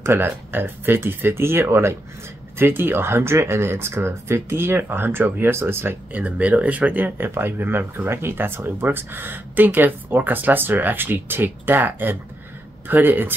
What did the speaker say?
Put like at 50-50 here, or like 50, 100, and then it's gonna 50 here, 100 over here, so it's like in the middle-ish right there, if I remember correctly. That's how it works. I think if OrcaSlicer actually take that and put it into